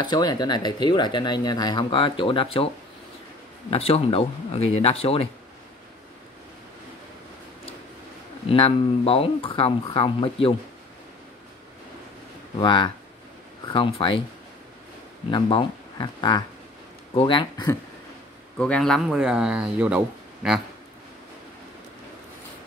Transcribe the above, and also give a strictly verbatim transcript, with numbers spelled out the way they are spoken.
Số nha, chỗ này thầy thiếu rồi cho nên thầy không có chỗ đáp số, đáp số không đủ. Ok, thì đáp số đi. năm bốn không không mét vuông và không phẩy năm bốn hecta. Cố gắng cố gắng lắm mới uh, vô đủ nè.